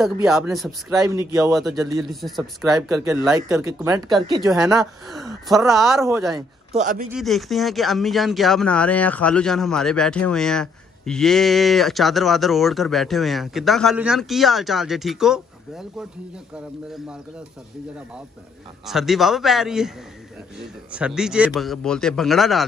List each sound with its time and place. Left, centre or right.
0.0 s speech: centre
1.0 s speech: centre
1.5 s speech: centre
1.8 s speech: centre
2.0 s speech: centre
4.6 s speech: centre
6.7 s a man's voice: right
7.1 s speech: centre
18.9 s speech: centre